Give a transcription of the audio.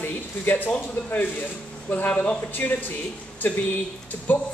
Who gets onto the podium will have an opportunity to book.